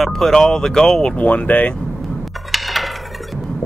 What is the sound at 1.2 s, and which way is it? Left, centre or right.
Speech, left.